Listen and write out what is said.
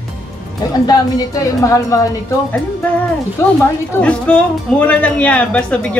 Ay, ang dami nito. Yung mahal-mahal nito. Alin ba? Ito, mahal ito. Diyos ko, mura lang yan. Basta bigyan.